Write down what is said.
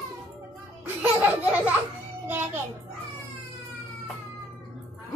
Again.